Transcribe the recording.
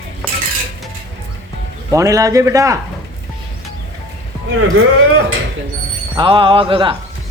પાણી લાવજે બેટા. આવો આવો કાકા.